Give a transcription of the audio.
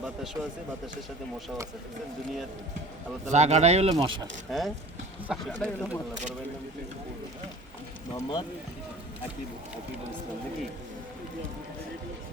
বাতাসও আছে, বাতাসের সাথে মশাও আছে। দেখছেন দুনিয়ার আল্লাহ তাআলা। জায়গাটাই হলো মশা। হ্যাঁ, বড় ভাইয়ের নাম কি? মোহাম্মদ আকিবুল ইসলাম নাকি?